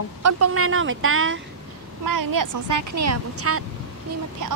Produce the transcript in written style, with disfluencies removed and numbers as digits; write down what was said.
អូនពងណែនាំមេតាម៉ែនេះសង្សារគ្នាបងឆាតនេះមិត្តភក្តិ។